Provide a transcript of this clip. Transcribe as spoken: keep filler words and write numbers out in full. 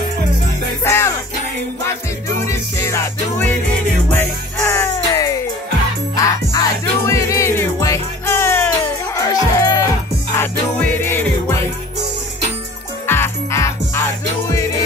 Tell 'em. Watch me do this shit, I do it anyway. Hey, I, I, I do it anyway. Hey, Hershey, I do it anyway. I, I, I do it.